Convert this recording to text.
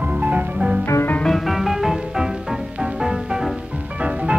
(no speech)